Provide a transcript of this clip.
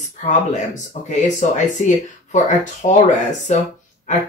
Problems. Okay, so I see for a Taurus,